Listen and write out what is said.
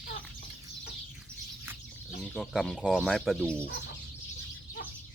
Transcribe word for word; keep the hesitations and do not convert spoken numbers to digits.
ตัวนี้ก็กำคอไม้ประดู่